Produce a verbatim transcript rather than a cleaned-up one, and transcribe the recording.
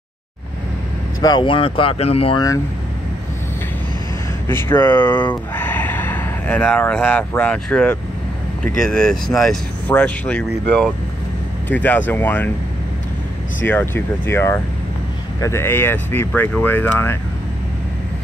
It's about one o'clock in the morning. Just drove an hour and a half round trip to get this nice freshly rebuilt two thousand one C R two fifty R. Got the A S V breakaways on it.